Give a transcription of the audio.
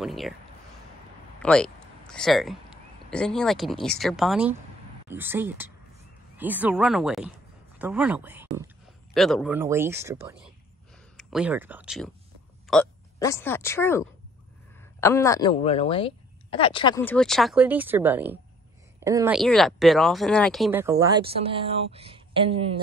Here. Wait, sir. Isn't he like an Easter Bonnie? You say it. He's the runaway. The runaway. You're the runaway Easter Bunny. We heard about you. That's not true. I'm not no runaway. I got trapped into a chocolate Easter Bunny. And then my ear got bit off, and then I came back alive somehow. And